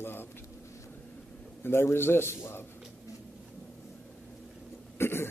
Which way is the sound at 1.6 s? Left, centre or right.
Left.